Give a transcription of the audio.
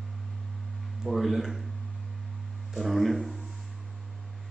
Boiler, pralnja.